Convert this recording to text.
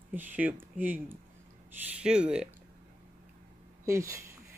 He should.